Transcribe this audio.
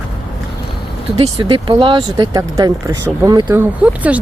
Туди-сюди полажу, та й так день пройшов, бо ми того хлопця.